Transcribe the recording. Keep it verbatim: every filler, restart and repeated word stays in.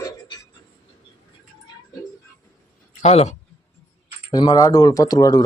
હાલો, પછી મારે આડું પતરું આડું.